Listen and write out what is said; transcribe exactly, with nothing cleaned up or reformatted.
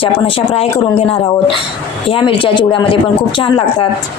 आपण अशा फ्राय करून घेणार आहोत. ह्या मिरच्या चिवड्यामध्ये पण खूप छान लागतात.